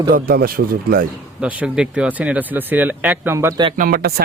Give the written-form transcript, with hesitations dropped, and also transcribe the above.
দরদামের সুযোগ নাই। দর্শক দেখতে পাচ্ছেন, এটা ছিল সিরিয়াল 1 নম্বর। তো 1 নম্বরটা।